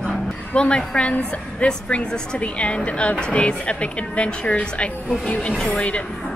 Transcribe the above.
Well, my friends, this brings us to the end of today's epic adventures. I hope you enjoyed.